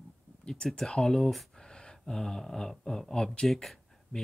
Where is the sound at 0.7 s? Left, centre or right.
Centre.